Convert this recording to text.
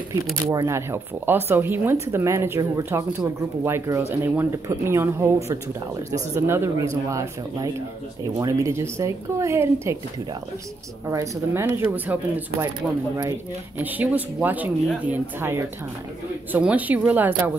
People who are not helpful. Also, he went to the manager who were talking to a group of white girls and they wanted to put me on hold for $2. This is another reason why I felt like they wanted me to just say, go ahead and take the $2. All right, so the manager was helping this white woman, right? And she was watching me the entire time. So once she realized I was